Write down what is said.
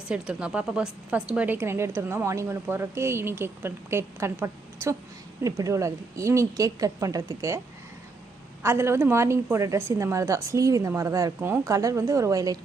எடுத்திருந்தோம். பாப்பா ஃபஸ்ட் பர்த்டேக்கு ரெண்டு எடுத்திருந்தோம். மார்னிங் ஒன்று போடுறதுக்கு, evening cake cut பண்ண, இப்படி ரோல் ஆகுது. Evening cake cut பண்ணுறதுக்கு. அதில் வந்து மார்னிங் போடுற ட்ரெஸ் இந்த மாதிரி தான், ஸ்லீவ் இந்த மாதிரி தான் இருக்கும். கலர் வந்து ஒரு வயலட்.